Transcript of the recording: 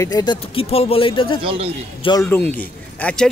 এটা তো কি ফল বলে এটা? জলডুঙ্গি। জলডুঙ্গি। আচ্ছা।